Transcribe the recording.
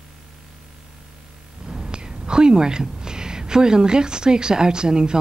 Goedemorgen. Voor een rechtstreekse uitzending van